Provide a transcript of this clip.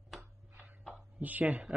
Ще.